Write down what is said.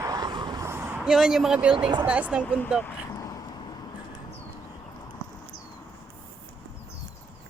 Yun, yung mga building sa taas ng bundok.